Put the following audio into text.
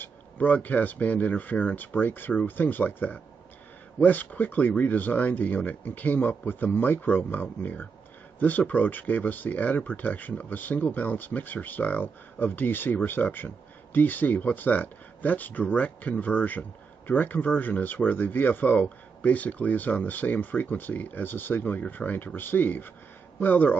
Broadcast band interference, breakthrough, things like that. Wes quickly redesigned the unit and came up with the MicroMountaineer. This approach gave us the added protection of a single balance mixer style of DC reception. DC, what's that? That's direct conversion. Direct conversion is where the VFO basically is on the same frequency as the signal you're trying to receive. Well, they're